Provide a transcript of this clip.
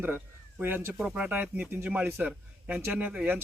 व यांचे प्रोप्रायटर आहेत नितीनजी माळी सर यांच्या.